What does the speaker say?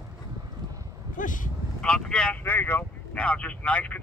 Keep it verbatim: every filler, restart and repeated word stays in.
Push. Pop the gas. There you go. Now just nice.